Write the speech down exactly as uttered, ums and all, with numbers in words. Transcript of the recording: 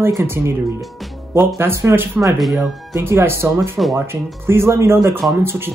Continue to read it. Well, that's pretty much it for my video. Thank you guys so much for watching. Please let me know in the comments what you